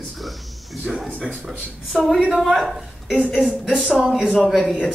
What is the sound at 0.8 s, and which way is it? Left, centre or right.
A man's voice, centre.